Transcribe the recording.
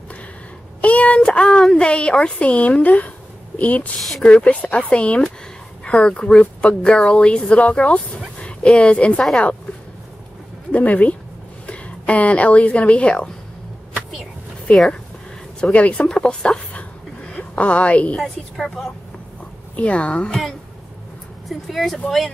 And they are themed. Each group is a theme. Her group of girlies, is it all girls? Is Inside Out, the movie. And Ellie's going to be who? Fear. Fear. So we got to get some purple stuff. Because he's purple. Yeah. And since Fear is a boy and